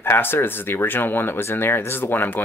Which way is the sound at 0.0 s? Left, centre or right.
Left.